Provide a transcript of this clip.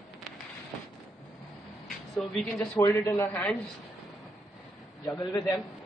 So we can just hold it in our hands, juggle with them.